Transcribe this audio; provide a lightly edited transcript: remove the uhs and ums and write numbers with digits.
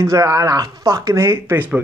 And I fucking hate Facebook.